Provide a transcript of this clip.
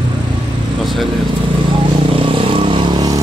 بس هيني.